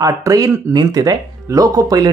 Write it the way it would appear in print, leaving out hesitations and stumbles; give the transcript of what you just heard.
ಆ ಟ್ರೈನ್ ನಿಂತಿದೆ. ಲೋಕೋ ಪೈಲಟ್.